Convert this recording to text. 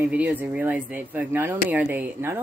Videos, I realized that fuck, not only are they